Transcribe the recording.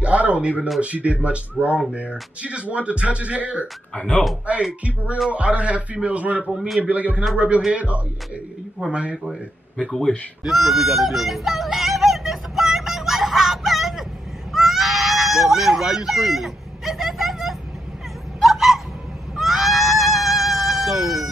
I don't even know if she did much wrong there. She just wanted to touch his hair. I know. Hey, keep it real. I don't have females run up on me and be like, yo, can I rub your head? Oh, yeah, you can rub my head. Go ahead. Make a wish. This is what we got to deal with. I live in this apartment. What happened? Well, man, why are you screaming? This is stupid. So,